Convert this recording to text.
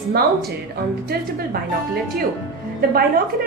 Mounted on the tiltable binocular tube. The binocular